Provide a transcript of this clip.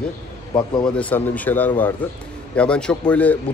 Baklava desenli bir şeyler vardı. Ya ben çok böyle bu